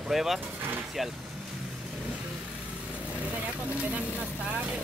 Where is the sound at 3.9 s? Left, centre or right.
Right.